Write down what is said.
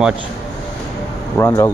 Much run it a